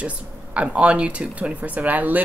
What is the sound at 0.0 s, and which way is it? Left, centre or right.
Speech, centre.